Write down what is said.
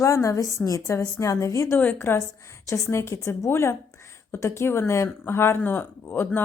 Навесні. Це весняне відео якраз, часник і цибуля. Отакі вони гарно одна.